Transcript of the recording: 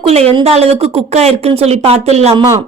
எந்த அளவுக்கு குக் ஆயிருக்குன்னு சொல்லி பார்த்துடலாமா?